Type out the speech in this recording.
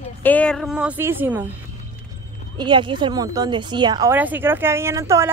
Hermosísimo. Y aquí está el montón de silla. Ahora sí creo que vienen todas las